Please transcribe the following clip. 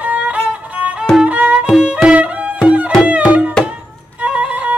(no speech)